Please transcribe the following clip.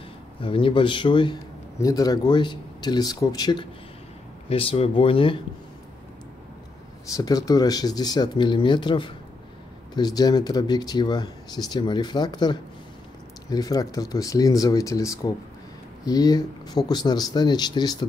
В небольшой, недорогой телескопчик SVBONY с апертурой 60 мм, то есть диаметр объектива, система рефрактор, то есть линзовый телескоп, и фокусное расстояние 400.